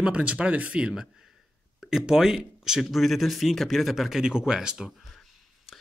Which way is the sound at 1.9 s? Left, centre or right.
Centre.